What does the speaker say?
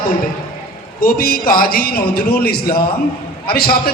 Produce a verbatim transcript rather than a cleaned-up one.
বলবে। কবি কাজী নজরুল ইসলাম। আমি সবটা।